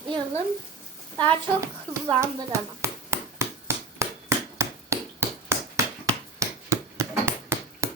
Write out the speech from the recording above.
Daha çok hızlandıralım.